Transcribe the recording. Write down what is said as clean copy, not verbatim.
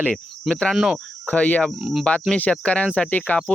मित्रांनो, या बातमी शेतकऱ्यांसाठी कापूस.